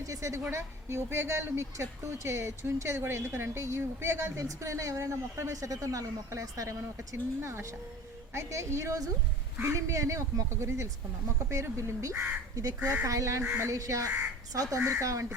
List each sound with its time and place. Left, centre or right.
0.0 s a woman's voice: right